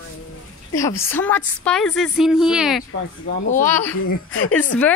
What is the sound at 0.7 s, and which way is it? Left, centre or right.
A woman's voice, centre.